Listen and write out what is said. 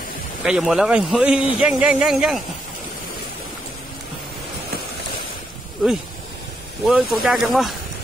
ใกล้จะหมดแล้วใกล้เฮ้ยแย่งแย่งแย่งแย่ง เฮ้ย โอ้ยตกยากจังวะ